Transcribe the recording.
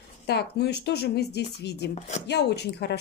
Так, ну и что же мы здесь видим? Я очень хорошо.